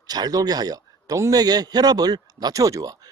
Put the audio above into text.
잘 돌게 하여 동맥의 혈압을 낮춰주어.